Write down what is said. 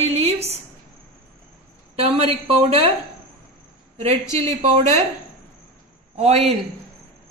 Leaves, turmeric powder, red chilli powder, oil.